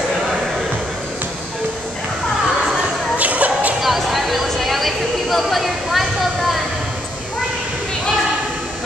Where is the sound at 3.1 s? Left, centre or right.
Right.